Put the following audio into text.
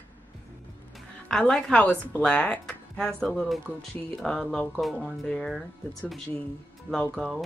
I like how it's black. It has the little Gucci logo on there, the 2G logo.